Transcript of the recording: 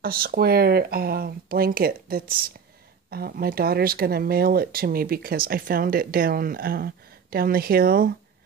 A square blanket that's my daughter's gonna mail it to me because I found it down the hill.